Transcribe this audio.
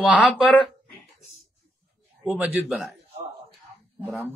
वहां पर वो मस्जिद बनाए। ब्राह्मण।